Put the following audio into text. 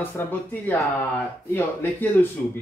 Nostra bottiglia, io le chiedo subito.